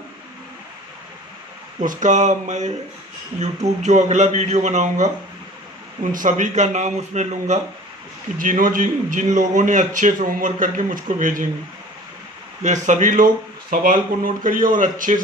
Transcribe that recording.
उसका मैं यूट्यूब जो अगला वीडियो बनाऊंगा उन सभी का नाम उसमें लूँगा कि जिन लोगों ने अच्छे से होमवर्क करके मुझको भेजेंगे। ये सभी लोग सवाल को नोट करिए और अच्छे से।